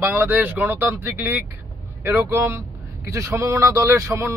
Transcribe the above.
বাংলাদেশ গণতান্ত্রিক লীগ, এরকম কিছু সমমনা দলের সমন্বয়।